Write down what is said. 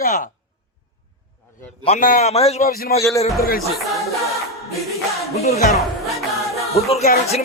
మొన్న మహేష్ బాబు సినిమాకి వెళ్ళారు ఇద్దరు కలిసి, గుంటూరు కారం. గుంటూరు కారం సినిమా.